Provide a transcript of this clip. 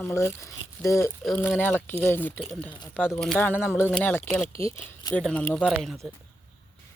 നമ്മൾ ഇത് ഒന്നിങ്ങനെ ഇളക്കി കഴിഞ്ഞിട്ട് ഉണ്ട്. അപ്പോൾ അതുകൊണ്ടാണ് നമ്മൾ ഇങ്ങനെ ഇളക്കി ഇളക്കി ഇടണമെന്ന് പറയണത്.